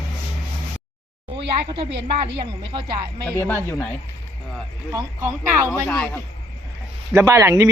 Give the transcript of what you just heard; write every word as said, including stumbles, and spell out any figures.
โอ้ย้ายเขาทะเบียนบ้านหรือยังหนูไม่เข้าใจไม่ ทะเบียนบ้านอยู่ไหน ของของเก่ามันอยู่ แล้วบ้านหลังนี้